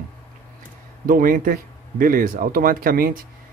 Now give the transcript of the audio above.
Dou Enter, beleza. Automaticamente.